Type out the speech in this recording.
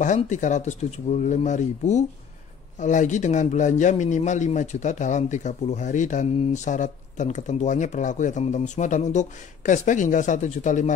Tambahan 375.000 lagi dengan belanja minimal 5 juta dalam 30 hari, dan syarat dan ketentuannya berlaku ya teman-teman semua. Dan untuk cashback hingga 1.500.000